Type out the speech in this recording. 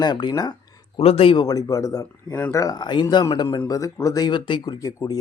அப்படின்னா குலதெய்வ வழிபாடு தான். ஏனென்றால் 5ஆம் இடம் என்பது குலதெய்வத்தை குறிக்கக்கூடிய.